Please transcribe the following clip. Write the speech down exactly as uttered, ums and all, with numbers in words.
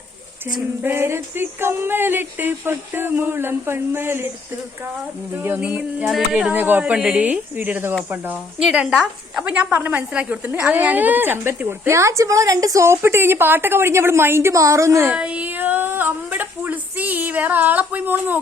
ചെമ്പരത്തി കമ്മലിട്ട് പട്ടുമുളം പൺമലെടുത്തു കാത്തു. ഞാൻ വീഡിയോ ഇടുന്ന കുഴപ്പമുണ്ടടി? വീഡിയോ ഇടുന്ന കുഴപ്പമുണ്ടോ? ഇനി ഇടണ്ട. അപ്പൊ ഞാൻ പറഞ്ഞ് മനസ്സിലാക്കി കൊടുത്തിട്ടുണ്ട്. അത് ഞാനിപ്പോ ചെമ്പരത്തി കൊടുത്തു. ഞാൻ ചിവളെ രണ്ട് സോപ്പിട്ട് കഴിഞ്ഞ് പാട്ടൊക്കെ പഠിഞ്ഞ അവള് മൈൻഡ് മാറുന്ന്. അയ്യോ, അമ്പടെ പുളിസി, വേറെ ആളെ പോയി മോള്.